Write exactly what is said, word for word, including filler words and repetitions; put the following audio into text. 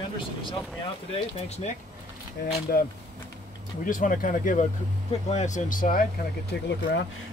Anderson. He's helping me out today. Thanks, Nick. And um, we just want to kind of give a quick glance inside, kind of take a look around.